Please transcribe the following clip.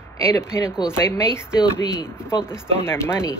Eight of Pentacles, they may still be focused on their money.